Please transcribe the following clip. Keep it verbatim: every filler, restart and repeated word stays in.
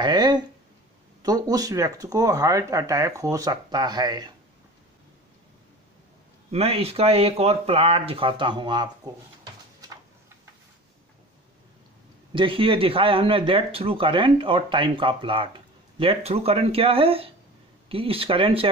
है तो उस व्यक्ति को हार्ट अटैक हो सकता है। मैं इसका एक और प्लाट दिखाता हूं आपको। देखिए, दिखाया हमने late through current और टाइम का plot. Late through current क्या है कि इस करंट से।